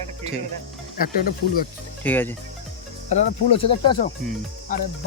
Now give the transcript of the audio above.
ঠিক। একটা একটা ফুল হচ্ছে। ঠিক আছে। আর একটা ফুল হচ্ছে, দেখতে পাচ্ছ? হুম। আরে।